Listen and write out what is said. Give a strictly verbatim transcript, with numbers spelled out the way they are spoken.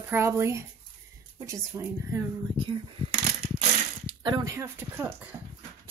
Probably, which is fine. I don't really care. I don't have to cook.